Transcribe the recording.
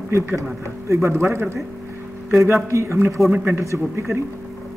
Click करना था। तो एक बार दोबारा करते हैं। पैराग्राफ की हमने फॉर्मेट पेंटर से कॉपी करी।